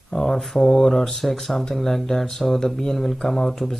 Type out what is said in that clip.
or 4 or 6, something like that. So the Bn will come out to be